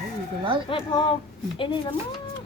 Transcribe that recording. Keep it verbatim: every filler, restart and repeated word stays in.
ไม่เป็นไร ไม่พอไอ้นี่ละมั้ง